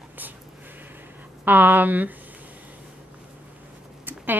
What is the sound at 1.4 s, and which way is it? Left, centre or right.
Speech, right.